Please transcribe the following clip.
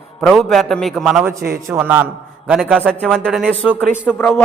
ప్రభు పేట మీకు మనవి చేయుచు ఉన్నాను. గనుక సత్యవంతుడైన యేసు క్రీస్తు ప్రభు.